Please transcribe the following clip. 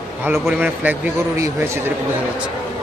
ভালো পরিমাণে ফ্লেকভি গরুরই হয়েছে যেরকম বোঝা যাচ্ছে।